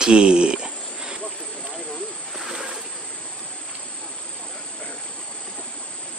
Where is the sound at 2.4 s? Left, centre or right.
Centre.